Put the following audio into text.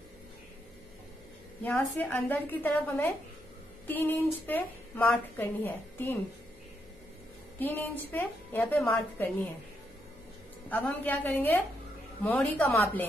यहाँ से अंदर की तरफ हमें 3 इंच पे मार्क करनी है, 3 इंच पे यहाँ पे मार्क करनी है। अब हम क्या करेंगे, मोहरी का माप लेंगे।